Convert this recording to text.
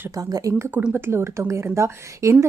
இருக்காங்க. எங்கள் குடும்பத்தில் ஒருத்தவங்க இருந்தால் எந்த